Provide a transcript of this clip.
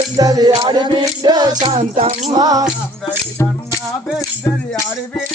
పెద్దది ఆడిబిడ్డ శాంతమ్మ. అందరికన్నా పెద్దది ఆడిబిడ్డ.